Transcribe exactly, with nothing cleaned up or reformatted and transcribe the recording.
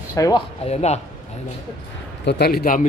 Aywa, ayan na. Ayan na. Totally damage.